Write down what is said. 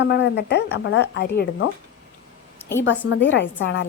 എന്നിട്ട് നമ്മൾ അരി ഇടുന്നു. ഈ ബസ്മതി റൈസാണ്.